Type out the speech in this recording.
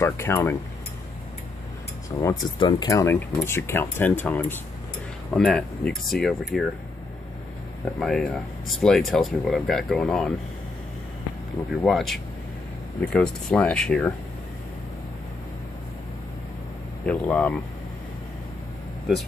Start counting. So once it's done counting, it should count 10 times on that. You can see over here that my display tells me what I've got going on. With your watch, when it goes to flash here, it'll this